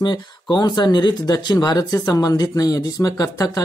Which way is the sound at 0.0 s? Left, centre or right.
Left.